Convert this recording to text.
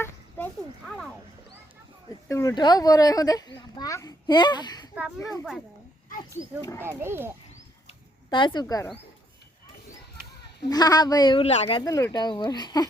તું લૂંટવા ઉભો રહ્યો તે? હે, તાર શું કરો? ના ભાઈ, એવું લાગે તો લૂંટા ઉભો.